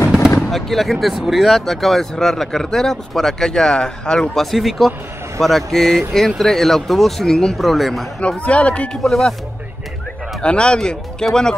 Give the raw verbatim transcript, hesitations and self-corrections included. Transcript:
Aquí la gente de seguridad acaba de cerrar la carretera, pues para que haya algo pacífico, para que entre el autobús sin ningún problema. No, oficial, ¿a qué equipo le va? A nadie. Qué bueno.